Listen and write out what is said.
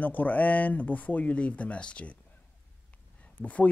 The Quran before you leave the masjid. Before